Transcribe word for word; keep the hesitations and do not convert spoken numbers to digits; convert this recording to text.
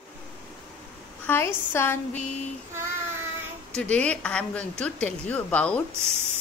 Hi Sanvi. Hi. Today I am going to tell you about